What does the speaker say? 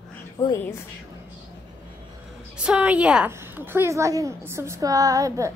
Leave. So yeah, please like and subscribe.